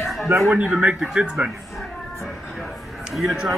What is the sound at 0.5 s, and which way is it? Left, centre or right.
Speech, right.